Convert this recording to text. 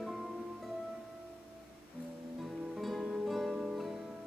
(no speech)